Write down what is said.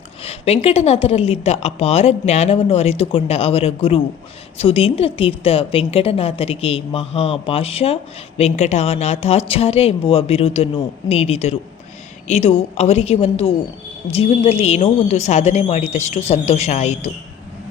ವೆಂಕಟನಾಥರಲ್ಲಿದ್ದ ಅಪಾರ ಜ್ಞಾನವನ್ನು ಅರಿತುಕೊಂಡ ಅವರ ಗುರು ಸುಧೀಂದ್ರ ತೀರ್ಥ ವೆಂಕಟನಾಥರಿಗೆ ಮಹಾಭಾಷ್ಯ ವೆಂಕಟನಾಥಾಚಾರ್ಯ ಎಂಬುವ ಬಿರುದನ್ನು ನೀಡಿದರು. ಇದು ಅವರಿಗೆ ಒಂದು ಜೀವನದಲ್ಲಿ ಏನೋ ಒಂದು ಸಾಧನೆ ಮಾಡಿದಷ್ಟು ಸಂತೋಷ ಆಯಿತು.